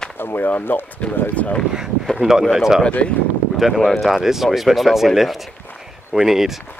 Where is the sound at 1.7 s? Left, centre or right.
Centre.